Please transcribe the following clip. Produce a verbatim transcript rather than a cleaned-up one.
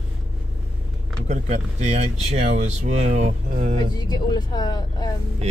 We've got to go to D H L as well. Uh, Oh, did you get all of her? Um...